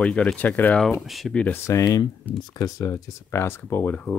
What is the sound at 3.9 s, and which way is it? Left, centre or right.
Speech, centre.